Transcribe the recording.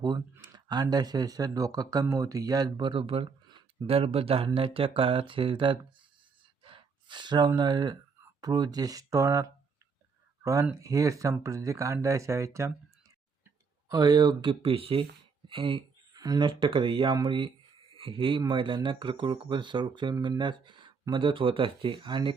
होऊन अंडाशयाचा धोका कमी होतो. याचबरोबर गर्भधारणाच्या काळात शरीरात स्रवणारे प्रोजेस्टेरॉन हे संप्रेरक अंडाशयाच्या अयोग्य पेशी नष्ट करते. यामुळे ही महिलांना कर्करोगापासून संरक्षण मिळण्यास मदत होत असते. आणि.